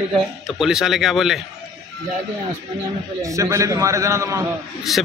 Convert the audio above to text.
तो पुलिस वाले क्या बोले? जाके आसमानिया में पहले इससे पहले भी मारे थे ना तुम? इससे।